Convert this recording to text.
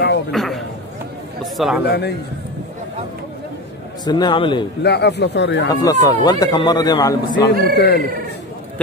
دعوه بالصلاة على النبي. بالانية. سنها عامل إيه؟ لا قفله طري يعني. قفله طاري. والده كم مرة دي يا معلم؟ دي بالصلاة على النبي. متالت.